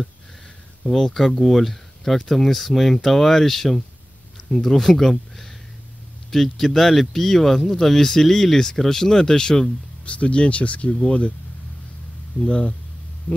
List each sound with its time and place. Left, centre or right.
0.8 s speech: centre
10.0 s speech: left
10.9 s speech: centre
12.4 s speech: left